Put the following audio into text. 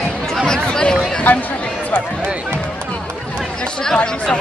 I'm like sweating. I'm freaking sweating. Nick's like, why are you so